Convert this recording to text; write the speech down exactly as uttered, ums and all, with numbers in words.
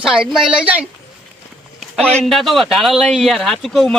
સાઈડમાં લઈ જાય ને. અરે ઈંડા તો વધારે લઈ યાર, સાચું કહું.